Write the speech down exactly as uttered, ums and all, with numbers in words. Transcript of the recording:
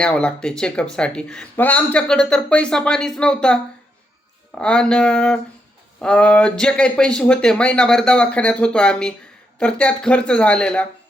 न्यावं लागते चेकअपसाठी. मग आमच्याकडं तर पैसा पाणीच नव्हता आणि अं, जे काही पैसे होते, महिनाभर दवाखान्यात होतो आम्ही, तर त्यात खर्च झालेला.